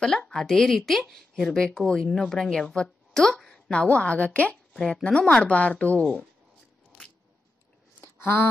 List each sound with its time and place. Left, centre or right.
0.3 s speech: centre
4.7 s speech: centre
5.0 s speech: centre
8.2 s a sound: left